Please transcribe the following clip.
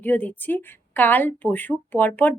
Video দিচ্ছি। কাল পরশু পরপর।